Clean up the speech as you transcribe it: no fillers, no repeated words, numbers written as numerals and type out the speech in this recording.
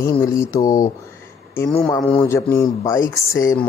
नहीं मिली, तो इमू मामू मुझे अपनी बाइक से।